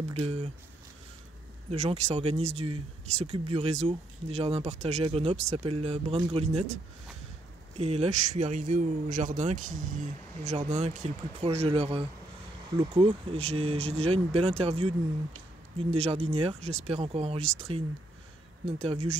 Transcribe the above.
De gens qui s'organisent, qui s'occupent du réseau des jardins partagés à Grenoble, ça s'appelle Brin de Grelinette. Et là, je suis arrivé au jardin qui est le plus proche de leurs locaux. Et j'ai déjà une belle interview d'une des jardinières. J'espère encore enregistrer une interview.